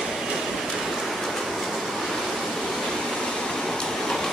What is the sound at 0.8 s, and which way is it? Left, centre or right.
Pink noise, centre.